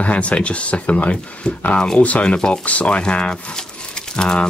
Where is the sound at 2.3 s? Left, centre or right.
Centre.